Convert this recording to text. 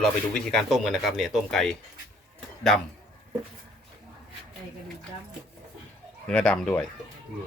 เราไปดูวิธีการต้มกันนะครับเนี่ยต้มไก่ ดำ ไก่กระดูกด เนื้อดำด้วย